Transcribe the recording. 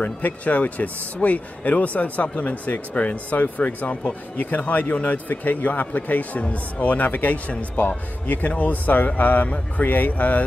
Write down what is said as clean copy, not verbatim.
Picture, which is sweet. It also supplements the experience. So, for example, you can hide your applications or navigations bar. You can also create a